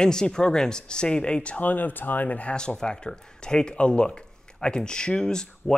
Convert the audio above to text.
NC programs save a ton of time and hassle factor. Take a look. I can choose what